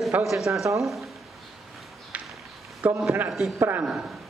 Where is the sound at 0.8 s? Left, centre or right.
Centre.